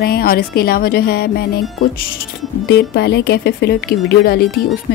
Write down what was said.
और इसके अलावा जो है मैंने कुछ देर पहले कैफ़े फिलेट की वीडियो डाली थी, उसमें।